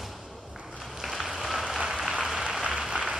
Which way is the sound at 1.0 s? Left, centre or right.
Centre.